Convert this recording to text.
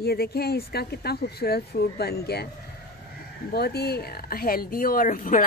ये देखें इसका कितना खूबसूरत फ्रूट बन गया है, बहुत ही हेल्दी और बड़ा।